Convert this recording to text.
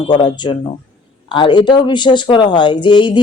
করার জন্য। আর এটাও বিশ্বাস করা হয় যে এই দিন।